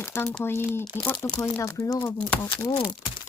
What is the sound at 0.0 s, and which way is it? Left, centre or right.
Crumpling, left.